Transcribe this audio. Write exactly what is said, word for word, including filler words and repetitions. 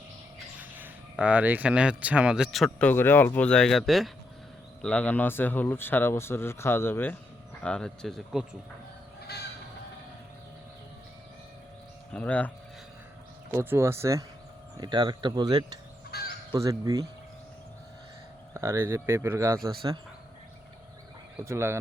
আর এখানে হচ্ছে আমাদের ছোট্ট করে অল্প জায়গাতে লাগানো আছে হলুদ, সারা বছরের খাওয়া যাবে। আর হচ্ছে যে কচু, আমরা কচু আছে, এটা আরেকটা project, project B. আর এই যে পেঁপের গাছ আছে, কচু লাগানো।